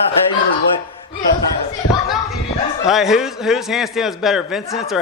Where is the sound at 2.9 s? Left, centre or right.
Centre.